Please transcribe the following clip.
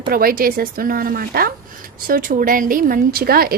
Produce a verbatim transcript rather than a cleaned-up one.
Provide చేసేస్తున్నాను అనమాట. So చూడండి, మంచిగా.